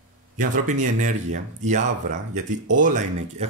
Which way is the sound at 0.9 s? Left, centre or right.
Centre.